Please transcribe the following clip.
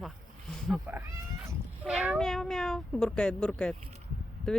Мяу, мяу, мяу. Буркает, буркает.